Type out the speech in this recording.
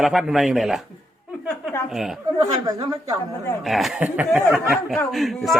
ารพันมาอย่างไรล่ะ เออ ก็บ่ใครไปน้ำมันจ่อง อ่า เก้า